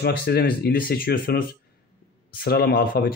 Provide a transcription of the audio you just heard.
İstediğiniz ili seçiyorsunuz. Sıralama alfabetik.